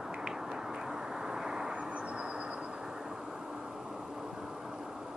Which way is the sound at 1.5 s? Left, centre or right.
Centre.